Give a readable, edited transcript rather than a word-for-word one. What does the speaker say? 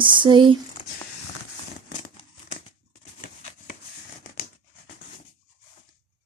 See.